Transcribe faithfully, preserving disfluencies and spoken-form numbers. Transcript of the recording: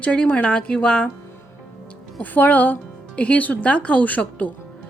खिचडी म्हणा किंवा फळं ही सुद्धा खाऊ शकतो.